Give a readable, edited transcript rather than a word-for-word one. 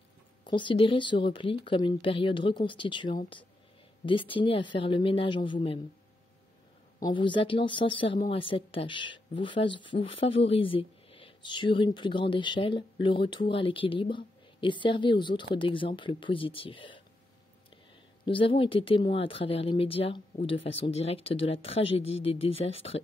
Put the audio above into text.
Considérez ce repli comme une période reconstituante destinée à faire le ménage en vous-même. En vous attelant sincèrement à cette tâche, vous favorisez sur une plus grande échelle le retour à l'équilibre et servez aux autres d'exemple positif. Nous avons été témoins à travers les médias ou de façon directe de la tragédie des désastres.